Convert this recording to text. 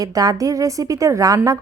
দাদির রেসিপিতে রান্না।